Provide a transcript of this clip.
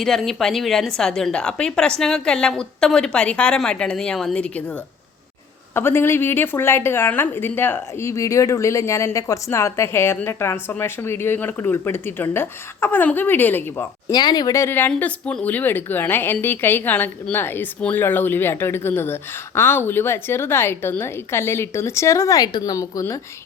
നീരിറങ്ങി പനി വീഴാനും സാധ്യതയുണ്ട്. അപ്പോൾ ഈ പ്രശ്നങ്ങൾക്കെല്ലാം ഉത്തമ ഒരു പരിഹാരമായിട്ടാണ് ഇന്ന് ഞാൻ വന്നിരിക്കുന്നത്. അപ്പോൾ നിങ്ങൾ ഈ വീഡിയോ ഫുള്ളായിട്ട് കാണണം. ഈ വീഡിയോയുടെ ഉള്ളിൽ ഞാൻ എന്റെ കുറച്ച് നാളത്തെ ഹെയറിന്റെ ട്രാൻസ്ഫോർമേഷൻ വീഡിയോയും കൂടെ കൂടി ഉൾപ്പെടുത്തിയിട്ടുണ്ട്. അപ്പോൾ നമുക്ക് വീഡിയോയിലേക്ക് പോകാം. ഞാനിവിടെ ഒരു 2 സ്പൂൺ ഉലുവ എടുക്കുകയാണ്. എന്റെ ഈ കൈ കാണുന്ന ഈ സ്പൂണിലുള്ള ഉലുവയാട്ടോ എടുക്കുന്നത്. ആ ഉലുവ ചെറുതായിട്ടൊന്ന് ഈ കല്ലിലിട്ടൊന്ന് ചെറുതായിട്ടൊന്ന് നമുക്കൊന്ന്